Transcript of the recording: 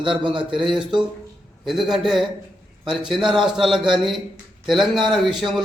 సందర్భంగా తెలియజేస్తూ, ఎందుకంటే మరి చిన్న రాష్ట్రాలకు కానీ తెలంగాణ విషయంలో.